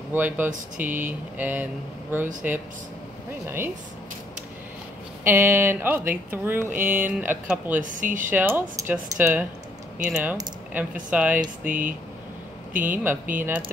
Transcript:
Rooibos tea and rose hips. Very nice. And oh, they threw in a couple of seashells just to, you know, emphasize the theme of being at the